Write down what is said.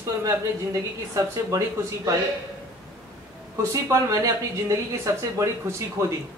पल मैं अपनी ज़िंदगी की सबसे बड़ी खुशी पाई, उसी पल मैंने अपनी ज़िंदगी की सबसे बड़ी खुशी खो दी।